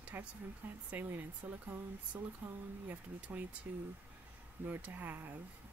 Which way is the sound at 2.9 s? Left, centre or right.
Right.